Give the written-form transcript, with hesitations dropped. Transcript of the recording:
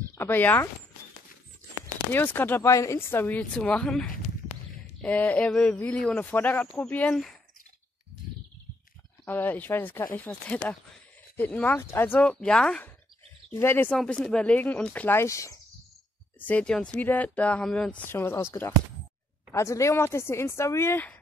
Aber ja, Leo ist gerade dabei, ein Insta-Reel zu machen. Er will Wheelie ohne Vorderrad probieren. Aber ich weiß jetzt gerade nicht, was der da hinten macht. Also, ja, wir werden jetzt noch ein bisschen überlegen und gleich seht ihr uns wieder. Da haben wir uns schon was ausgedacht. Also Leo macht jetzt den Insta-Reel.